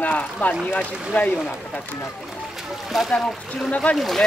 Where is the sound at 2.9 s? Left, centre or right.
Centre.